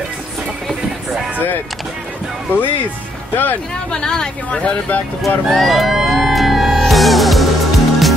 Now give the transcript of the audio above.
That's it. Belize, done. You can have a banana if you want. We're headed back to Guatemala.